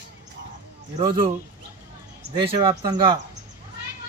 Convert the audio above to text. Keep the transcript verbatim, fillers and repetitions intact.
ఈరోజు దేశవ్యాప్తంగా.